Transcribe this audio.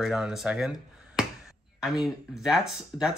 On in a second. I mean, that's